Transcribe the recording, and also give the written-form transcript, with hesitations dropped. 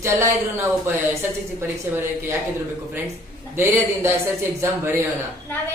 ಇಷ್ಟೆಲ್ಲ ಇದ್ರು ನಾವು SSLC ಪರೀಕ್ಷೆ ಬರೆಯೋಕೆ ಯಾಕೆ ಹೆದರ್ಬೇಕು ಫ್ರೆಂಡ್ಸ್? ಧೈರ್ಯದಿಂದ SSLC exam ಬರೆಯೋಣ.